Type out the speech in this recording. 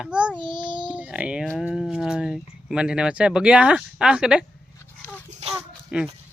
বগী। আইঅ, ইমান ধুনীয়া মাতিছে। বগী, আহা, আহ দে।